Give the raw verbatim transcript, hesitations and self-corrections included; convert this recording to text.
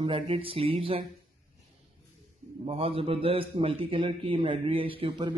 Embroidered sleeves हैं, बहुत ज़बरदस्त मल्टी कलर की एम्ब्रॉयडरी है इसके ऊपर भी।